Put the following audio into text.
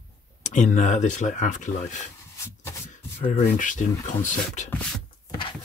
in this like afterlife. Very, very interesting concept.